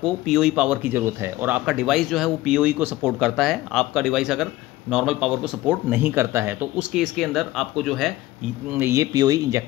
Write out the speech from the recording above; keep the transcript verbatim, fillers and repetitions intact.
PoE power की ज़रूरत है और आपका डिवाइस जो है वो पीओई को सपोर्ट करता है। आपका डिवाइस अगर नॉर्मल पावर को सपोर्ट नहीं करता है तो उस केस के अंदर आपको जो है ये पीओई इंजेक्टर।